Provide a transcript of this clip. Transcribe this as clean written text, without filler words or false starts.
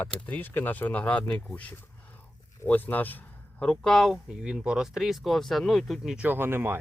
Трішки наш виноградний кущик. Ось наш рукав, і він порозтріскувався, ну і тут нічого немає.